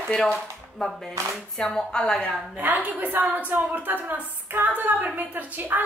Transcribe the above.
Però va bene, iniziamo alla grande. E anche quest'anno ci siamo portati una scatola per metterci.